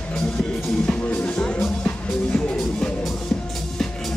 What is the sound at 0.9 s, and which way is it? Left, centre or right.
Music, left.